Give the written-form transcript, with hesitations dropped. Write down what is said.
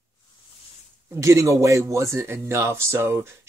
Getting away wasn't enough, so